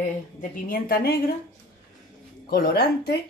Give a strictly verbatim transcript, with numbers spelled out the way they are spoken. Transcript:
De pimienta negra, colorante.